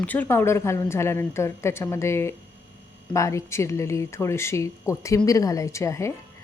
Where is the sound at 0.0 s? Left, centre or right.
Centre.